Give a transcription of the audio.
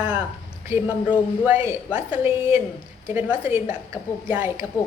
ครีมบำรุงด้วยวัสลีน จะเป็นวัสลีนแบบกระปุกใหญ่กระปุก